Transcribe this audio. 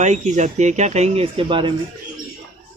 की जाती है, क्या कहेंगे इसके बारे में?